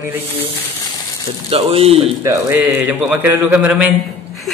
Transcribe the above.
Ni lagi. Sedap weh. Sedap weh. Jemput makan dulu kameraman.